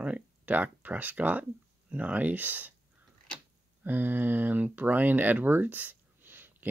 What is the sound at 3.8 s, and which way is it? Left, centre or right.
Speech, right.